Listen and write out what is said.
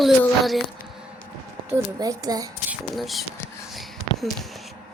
Oluyorlar ya. Dur bekle. Şunları.